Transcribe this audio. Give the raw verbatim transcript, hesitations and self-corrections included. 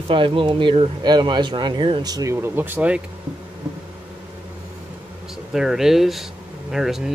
Five millimeter atomizer on here and see what it looks like. So there it is. There is